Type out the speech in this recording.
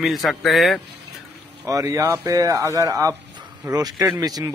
मिल सकते हैं। और यहाँ पे अगर आप रोस्टेड मशीन।